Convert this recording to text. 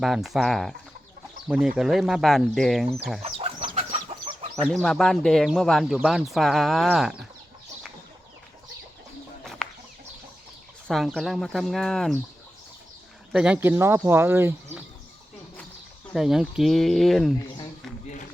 บ้านฟ้า มื้อนี้ก็เลยมาบ้านแดงค่ะ ตอนนี้มาบ้านแดงเมื่อวานอยู่บ้านฟ้า สร้างกำลังมาทำงาน ได้หยังกินน้อพอเอ้ย ได้หยังกิน